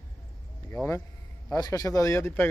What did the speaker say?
Legal, né? Acho que daria de pegar.